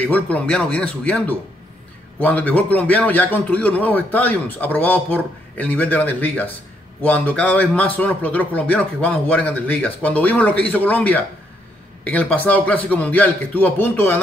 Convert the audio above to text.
Béisbol colombiano viene subiendo, cuando el béisbol colombiano ya ha construido nuevos estadios aprobados por el nivel de Grandes Ligas, cuando cada vez más son los peloteros colombianos que van a jugar en Grandes Ligas, cuando vimos lo que hizo Colombia en el pasado Clásico Mundial, que estuvo a punto de ganar.